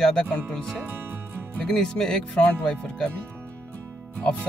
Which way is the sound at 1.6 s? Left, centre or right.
Centre.